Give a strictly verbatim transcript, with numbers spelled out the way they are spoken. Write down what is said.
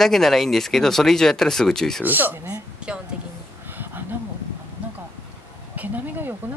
だけならいいんですけど、それ以上やったらすぐ注意する。そう。ね。基本的に。あ、なんもなんか毛並みが良くな